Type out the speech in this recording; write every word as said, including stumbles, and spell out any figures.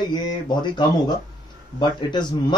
ये बहुत ही कम होगा, but it is.